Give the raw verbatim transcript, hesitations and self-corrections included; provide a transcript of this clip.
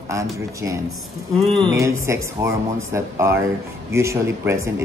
Androgens, male sex hormones that are usually present.